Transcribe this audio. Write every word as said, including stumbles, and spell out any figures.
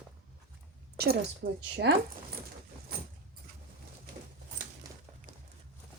Через плече.